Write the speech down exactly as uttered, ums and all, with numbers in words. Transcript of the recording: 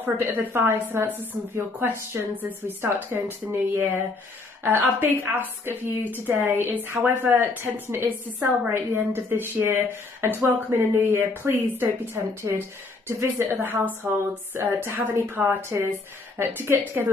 Offer a bit of advice and answer some of your questions as we start to go into the new year. Uh, our big ask of you today is, however tempting it is to celebrate the end of this year and to welcome in a new year, please don't be tempted to visit other households, uh, to have any parties, uh, to get together.